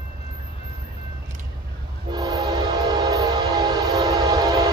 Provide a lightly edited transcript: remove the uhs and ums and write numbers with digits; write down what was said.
(no speech)